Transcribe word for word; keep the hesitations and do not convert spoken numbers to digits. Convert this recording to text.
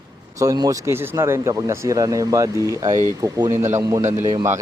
So in most cases na rin, kapag nasira na yung body ay kukunin na lang muna nila yung makina.